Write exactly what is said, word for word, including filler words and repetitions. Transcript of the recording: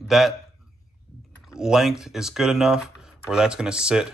That length is good enough where that's gonna sit